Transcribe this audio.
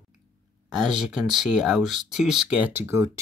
As you can see, I was too scared to go